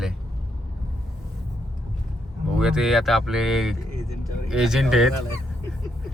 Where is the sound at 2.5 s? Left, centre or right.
Centre.